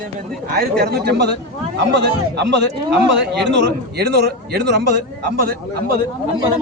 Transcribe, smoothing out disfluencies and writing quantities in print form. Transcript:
1650 50 50 50 700 700 750 50 50 50.